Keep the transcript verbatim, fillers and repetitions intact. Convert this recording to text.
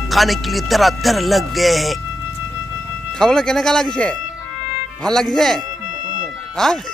खाने के लिए तरह तरह लग गए हैं। খাবলৈ কেনেকুৱা লাগিছে? ভাল লাগিছে? হা।